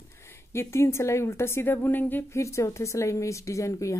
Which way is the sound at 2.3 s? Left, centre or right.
Left.